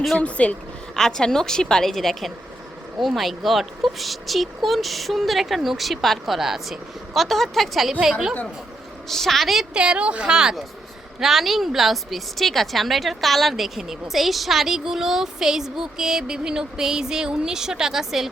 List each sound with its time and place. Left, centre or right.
0.2 s speech: left
0.9 s a woman's voice: centre
9.0 s speech: centre
9.7 s speech: centre
11.2 s a woman's voice: centre